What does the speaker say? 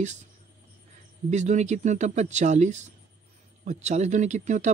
20 दूनी कितने होता है आपका 40, और 40 दूनी कितने होता है?